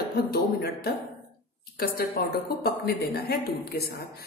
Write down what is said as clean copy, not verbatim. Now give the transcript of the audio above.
लगभग 2 मिनट तक custard powder को पकने देना है दूध के साथ।